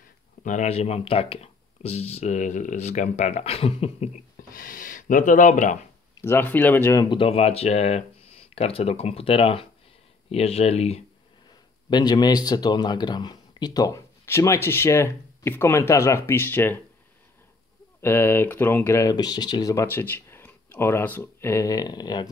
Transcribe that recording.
Na razie mam takie z gamepada. No to dobra. Za chwilę będziemy budować kartę do komputera. Jeżeli będzie miejsce, to nagram i to. Trzymajcie się i w komentarzach piszcie, którą grę byście chcieli zobaczyć oraz jak